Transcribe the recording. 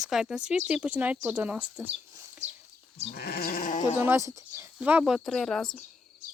Пускають на світ і починають плодоносити. Плодоносять два або три рази.